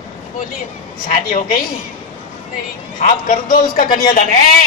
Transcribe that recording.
बोलिए। शादी हो गई? नहीं। आप कर दो उसका कन्यादान।